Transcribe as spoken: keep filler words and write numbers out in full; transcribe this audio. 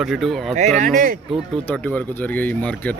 Thirty to afternoon two two thirty వరకు జరిగే ఈ మార్కెట్.